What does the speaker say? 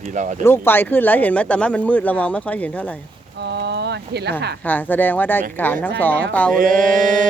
ลูกไฟขึ้นแล้วเห็นไหมแต่ว่ามันมืดเรามองไม่ค่อยเห็นเท่าไหร่ อ๋อ เห็นแล้วค่ะ ค่ะ แสดงว่าได้การทั้งสองเตาเลย